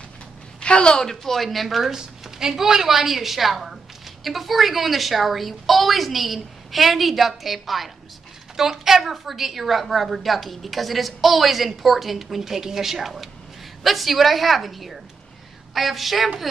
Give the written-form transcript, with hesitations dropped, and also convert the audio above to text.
Hello, deployed members, and boy do I need a shower. And before you go in the shower, you always need handy duct tape items. Don't ever forget your rubber ducky because it is always important when taking a shower. Let's see what I have in here. I have shampoo.